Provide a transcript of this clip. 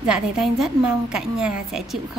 Dạ thì Thanh rất mong cả nhà sẽ chịu khó.